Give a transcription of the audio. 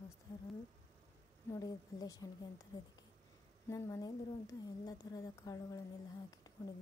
ತೋರಿಸ್ತಾ ಇರೋದು. ನೋಡಿ, ಇದು ಪಲ್ಯ ಸಂಡಿಗೆ ಅಂತಾರೆ ಇದಕ್ಕೆ. ನಾನು ಮನೆಯಲ್ಲಿರುವಂಥ ಎಲ್ಲ ಥರದ ಕಾಳುಗಳನ್ನೆಲ್ಲ ಹಾಕಿಟ್ಕೊಂಡಿದ್ದೀನಿ.